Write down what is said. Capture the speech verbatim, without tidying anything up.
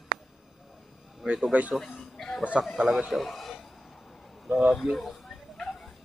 Ito guys, oh. Wasak talaga siya, oh. Grabe, oh.